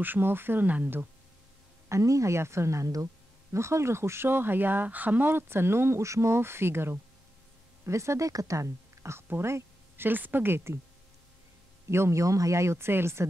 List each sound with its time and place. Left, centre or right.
0.0 s speech: right
1.9 s a woman's voice: right
9.3 s a sound: right
10.0 s speech: right
11.9 s speech: right